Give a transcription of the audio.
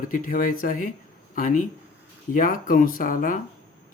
वरती ठेवायचं आहे आणि या कंसाला.